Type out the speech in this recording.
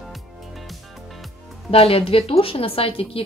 Далее две туши на сайте.